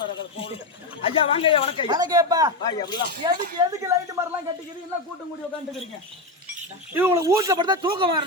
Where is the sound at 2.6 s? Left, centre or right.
Centre.